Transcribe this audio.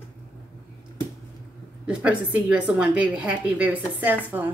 This person see you as someone very happy, very successful.